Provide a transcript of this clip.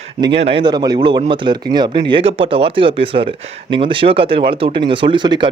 நீங்கள் நயன்தாரா மேலே இவ்வளோ வன்மத்தில் இருக்கீங்க அப்படின்னு ஏகப்பட்ட வார்த்தைகளை பேசுறாரு. நீங்கள் வந்து சிவகார்த்திகேயன் வளர்த்து விட்டு நீங்கள் சொல்லி சொல்லி.